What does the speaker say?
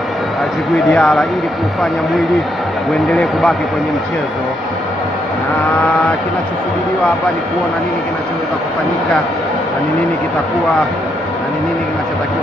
Djigui Diarra ili kufanya mwili uendelee kubaki kwenye mchezo, na kinachosubiriwa hapa ni kuona nini kinachoweza kufanyika na ni nini kitakuwa na ni nini kinachotakiwa.